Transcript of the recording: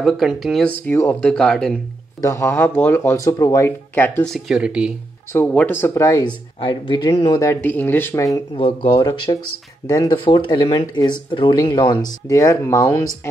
Have a continuous view of the garden. The Haha wall also provide cattle security. So what a surprise! We didn't know that the Englishmen were Gaurakshaks. Then the fourth element is rolling lawns. They are mounds.